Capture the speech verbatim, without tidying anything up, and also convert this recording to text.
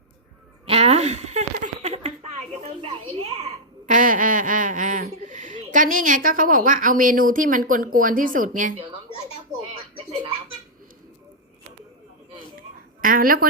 อ่า มันต่างกันตรงไหนเนี่ย เออเออเออเออก็นี่ไงก็เขาบอกว่าเอาเมนูที่มันกวนๆที่สุดไง เดี๋ยวน้ำตก เหลือแต่ผมอะ ไม่ใส่น้ำอืม อ้าวแล้วคน